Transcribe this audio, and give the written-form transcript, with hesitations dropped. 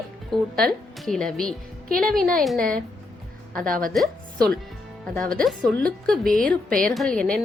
கூட்டல் கிளவி. கிளவினா என்ன? அதாவது சொல். அதாவது சொல்லுக்கு வேறு பெயர்கள் என்னென்ன?